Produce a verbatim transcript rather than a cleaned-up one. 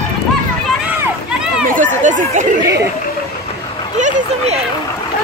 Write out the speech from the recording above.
Me hizo su carro. ¿Qué haces su miedo?